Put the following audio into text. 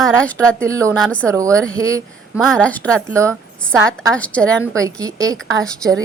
महाराष्ट्रातील लोणार सरोवर हे महाराष्ट्रातलं 7 आश्चर्यांपैकी एक आश्चर्य.